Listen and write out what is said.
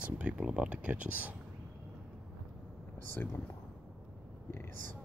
Some people about to catch us. I see them. Yes.